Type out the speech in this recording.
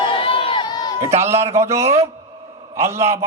এটা আল্লাহর গজব। আল্লাহ।